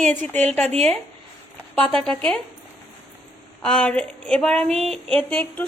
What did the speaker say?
নিয়েছি তেলটা দিয়ে পাতাটাকে। আর এবার আমি এতে একটু